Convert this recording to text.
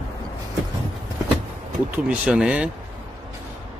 오토미션에.